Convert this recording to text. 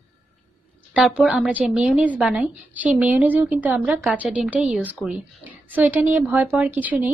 তারপর আমরা যে মেয়োনিজ বানাই সেই মেয়োনিজেও কিন্তু আমরা কাঁচা ডিমটাই ইউজ করি। সো এটা নিয়ে ভয় পাওয়ার কিছু নেই।